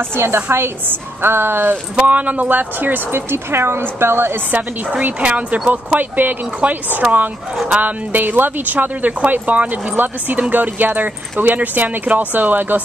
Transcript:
Hacienda Heights. Vaughn on the left here is 50 pounds. Bella is 73 pounds. They're both quite big and quite strong. They love each other. They're quite bonded. We love to see them go together, but we understand they could also go